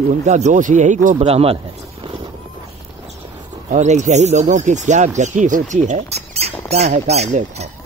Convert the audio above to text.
उनका दोष यही कि वो ब्राह्मण है। और ऐसे ही लोगों की क्या गति होती है, क्या है का लेखा।